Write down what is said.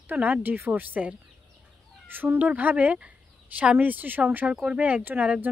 না ডিভোর্সের। সুন্দরভাবে স্বামী স্ত্রী সংসার করবে, একজন আরেকজন।